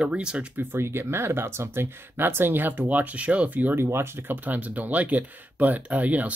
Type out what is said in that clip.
Research before you get mad about something. Not saying you have to watch the show if you already watched it a couple times and don't like it, but